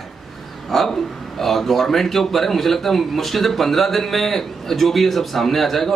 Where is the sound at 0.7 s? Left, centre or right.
Centre.